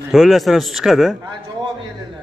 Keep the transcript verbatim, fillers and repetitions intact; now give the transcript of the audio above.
To'rtlasdan ham sut chiqadi. Ha, javob beriladi.